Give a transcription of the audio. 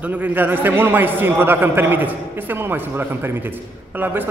Domnul Grindeanu, este mult mai simplu dacă îmi permiteți. Este mult mai simplu dacă îmi permiteți. Îl aveți.